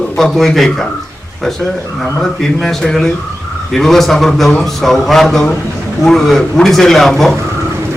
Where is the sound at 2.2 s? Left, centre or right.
Centre.